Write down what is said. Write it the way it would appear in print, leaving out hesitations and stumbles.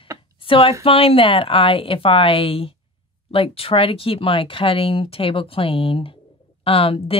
So I find that if I like try to keep my cutting table clean, then